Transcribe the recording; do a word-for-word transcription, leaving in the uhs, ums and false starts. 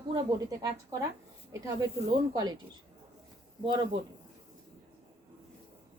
পুরো বডিতে কাজ করা। এটা হবে একটু লোন কোয়ালিটির, বড় বডি।